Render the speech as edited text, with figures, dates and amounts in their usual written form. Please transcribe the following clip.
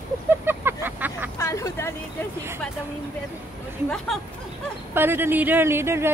Follow the leader, sipa the member. O, di ba? Follow the leader, leader.